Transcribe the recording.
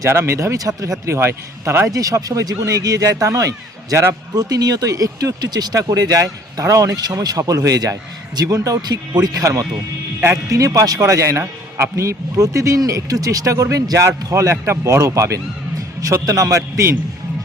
যারা মেধাবী ছাত্রছাত্রী হয় তারাই যে সবসময় জীবনে এগিয়ে যায় তা নয়, যারা প্রতিনিয়ত একটু একটু চেষ্টা করে যায় তারা অনেক সময় সফল হয়ে যায়। জীবনটাও ঠিক পরীক্ষার মতো, একদিনে পাশ করা যায় না। আপনি প্রতিদিন একটু চেষ্টা করবেন, যার ফল একটা বড় পাবেন। সত্য নাম্বার 3।